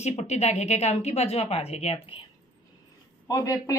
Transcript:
इसी पट्टी धागे के काम की बाजू आप आ जाएगी आपकी। और।